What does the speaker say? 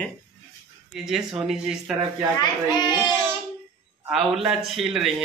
ये सोनी जी इस तरह क्या कर रही है, आंवला छील रही है।